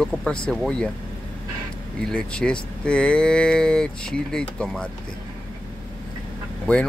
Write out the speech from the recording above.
Comprar cebolla y le eché este chile y tomate. Bueno.